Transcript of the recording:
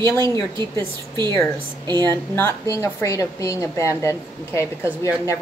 Feeling your deepest fears and not being afraid of being abandoned, okay, because we are never